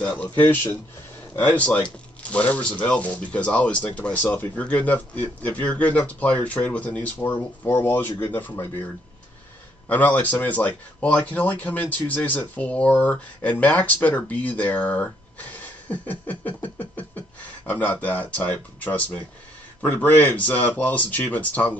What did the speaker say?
That location. And I just like whatever's available, because I always think to myself, if you're good enough to ply your trade within these four walls, you're good enough for my beard. I'm not like somebody that's like, well, I can only come in Tuesdays at 4, and Max better be there. I'm not that type, trust me. For the Braves, flawless achievements, Tom